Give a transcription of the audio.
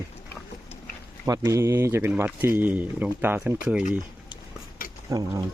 วัดนี้จะเป็นวัดที่หลวงตาท่านเคย